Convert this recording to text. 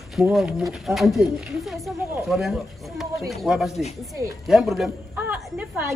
Mɔgɔ an cɛ. Nse, somɔgɔw? Ça va bien? Somɔgɔw bɛ di? Ouais, baasi tɛ yen. Nse. Y a un problème? Ah, ne fa.